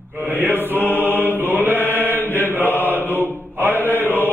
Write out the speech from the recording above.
Că eu sunt un lemn de bradul, haile.